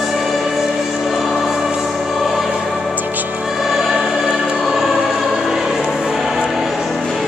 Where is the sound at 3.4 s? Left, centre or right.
Centre.